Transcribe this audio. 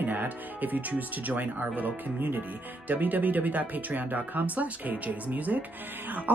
At if you choose to join our little community. www.patreon.com/kjsmusic.